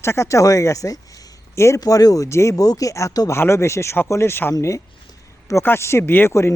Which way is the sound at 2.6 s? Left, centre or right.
Left.